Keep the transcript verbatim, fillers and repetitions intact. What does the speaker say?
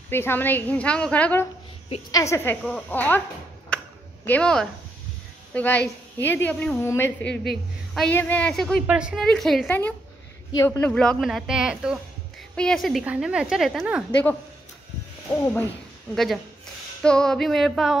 फिर सामने एक इंसान को खड़ा करो, फिर ऐसे फेंको और गेम ओवर। तो गाइस ये थी अपनी होममेड फ्रिस्बी। और ये मैं ऐसे कोई पर्सनली खेलता नहीं हूँ, ये अपने व्लॉग बनाते हैं तो भाई ऐसे दिखाने में अच्छा रहता है ना। देखो ओ भाई गजब। तो अभी मेरे पास।